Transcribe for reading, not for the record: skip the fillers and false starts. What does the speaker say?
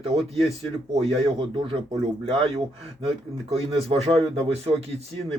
От є Сільпо, я його дуже полюбляю і не зважаю на високі ціни.